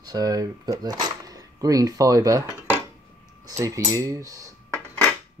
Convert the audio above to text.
So we've got the Greenfiber CPUs.